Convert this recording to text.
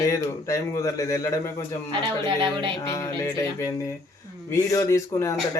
లేదు, టైం కుదరలేదు. వెళ్ళడమే కొంచెం హడావుడి హడావుడి అయిపోయింది. లేట్ అయిపోయింది. వీడియో తీసుకునే అంత.